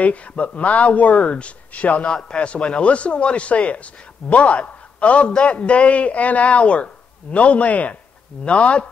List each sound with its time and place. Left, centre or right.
0.0 s speech: left